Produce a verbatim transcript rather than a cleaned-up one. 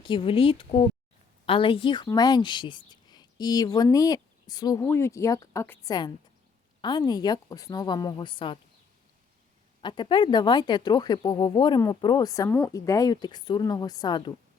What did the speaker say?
І влітку, але їх меншість, і вони слугують як акцент, а не як основа мого саду. А тепер давайте трохи поговоримо про саму ідею текстурного саду.